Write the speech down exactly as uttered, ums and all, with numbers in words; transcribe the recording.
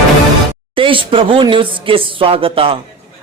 ತೇಜ್ ಪ್ರಭು ನ್ಯೂಸ್ಗೆ ಸ್ವಾಗತ.